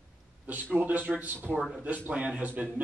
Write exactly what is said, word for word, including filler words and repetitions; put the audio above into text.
The school district's support of this plan has been